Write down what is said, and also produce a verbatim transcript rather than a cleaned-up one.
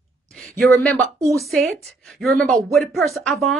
You remember who said it. You remember what the person have on.